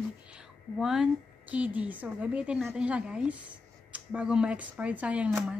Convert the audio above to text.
1 KD. So, gamitin natin siya, guys. Bago ma-expired, sayang naman.